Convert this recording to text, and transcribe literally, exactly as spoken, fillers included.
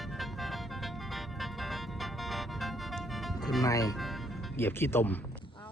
คุณนายเหยียบขี้ตม